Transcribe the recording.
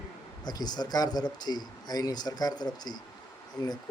બાકી સરકાર તરફથી, અહીંની સરકાર તરફથી અમને.